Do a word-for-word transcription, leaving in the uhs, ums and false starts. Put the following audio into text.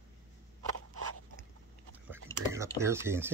If I can bring it up there so you can see.